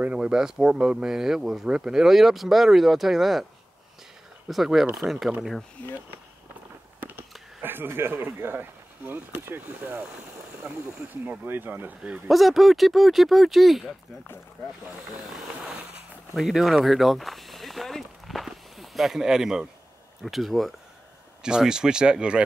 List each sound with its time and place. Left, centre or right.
0.0 s speech: right; by 3.4 s centre
4.5 s speech: centre
7.0 s a sound: right
7.6 s speech: right
10.6 s speech: centre
11.2 s speech: right
12.3 s speech: centre
16.3 s speech: centre
20.2 s speech: centre
21.4 s speech: centre